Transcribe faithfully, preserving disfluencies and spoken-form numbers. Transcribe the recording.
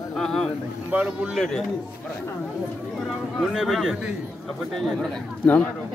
Aha, mbalo bulle de. Munne be je. Afote. Naam.